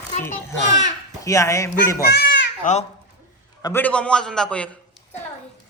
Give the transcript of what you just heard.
ही आहे बिडी बॉम्ब. हो, बिडी बॉम्ब वाजून दाखव एक. चला बाई.